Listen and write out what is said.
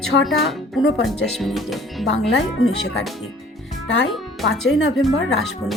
6টা 49 মিনিটে, বাংলায় 19শে কার্তিক। তাই 5ই নভেম্বর রাস পূর্ণিমা।